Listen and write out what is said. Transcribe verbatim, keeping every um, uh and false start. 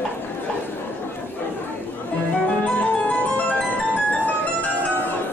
(no speech)